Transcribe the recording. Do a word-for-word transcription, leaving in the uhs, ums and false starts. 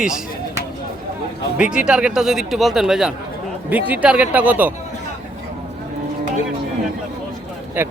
বিক্রি টার্গেটটা যদি একটু বলতেন ভাইজান, বিক্রির টার্গেটটা কত? এক।